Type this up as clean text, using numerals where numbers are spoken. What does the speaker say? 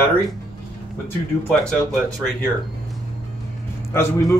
Battery with two duplex outlets right here. As we move